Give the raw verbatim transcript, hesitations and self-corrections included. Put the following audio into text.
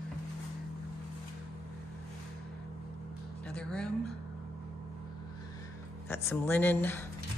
Another room. Got some linen.